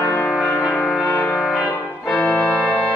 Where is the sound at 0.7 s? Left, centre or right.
Centre.